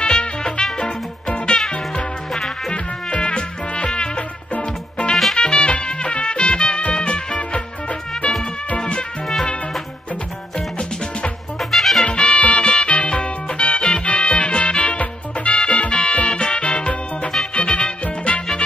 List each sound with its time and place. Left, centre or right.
0.0 s music: left
2.7 s music: left
8.7 s music: left
11.7 s music: centre
12.0 s music: left